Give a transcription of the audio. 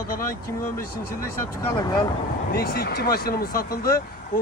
2015 yilda ishlab chiqarilgan Nexia 2 mashinamiz sotildi.